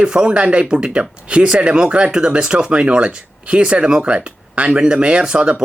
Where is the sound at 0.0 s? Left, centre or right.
Centre.